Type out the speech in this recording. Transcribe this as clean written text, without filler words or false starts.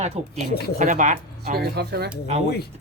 ถูกกินคาราบัสเอา ชื่อไอ้ท็อปใช่ไหม เอา โอ้ย